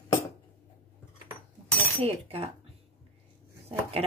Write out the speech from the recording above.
มะเขือเทศกะใส่กระ